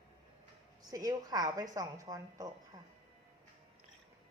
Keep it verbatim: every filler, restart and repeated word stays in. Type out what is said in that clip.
ซีอิ๊วขาวไปสองช้อนโต๊ะค่ะ